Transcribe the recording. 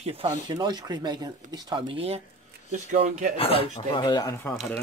If you fancy an ice cream making at this time of year, just go and get a glow stick.